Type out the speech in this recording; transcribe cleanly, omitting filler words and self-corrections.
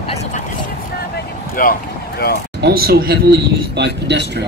Also, was ist jetzt da bei dem? Ja. Also heavily used by pedestrians.